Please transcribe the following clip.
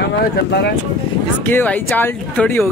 चलता रहा। इसके भाई चाल थोड़ी हो।